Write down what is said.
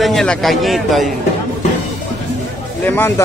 Enseñe la cañita ahí. Le manda.